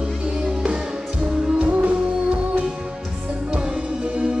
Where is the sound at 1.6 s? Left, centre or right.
Right.